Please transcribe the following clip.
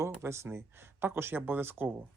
До весни. Також я обов'язково.